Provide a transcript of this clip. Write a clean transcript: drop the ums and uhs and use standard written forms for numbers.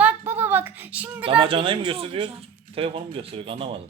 Bak baba bak. Şimdi ben Damacanayı mı birinci gösteriyoruz? olacağım. Telefonu mu gösteriyor? Anlamadım.